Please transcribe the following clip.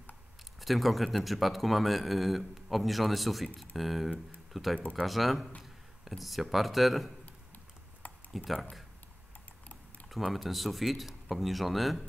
W tym konkretnym przypadku mamy obniżony sufit. Tutaj pokażę. Edycja parter. I tak. Tu mamy ten sufit obniżony.